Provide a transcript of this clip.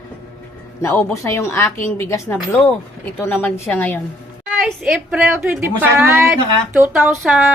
Naubos na yung aking bigas na blue. Ito naman siya ngayon. Guys, April 25, 2000.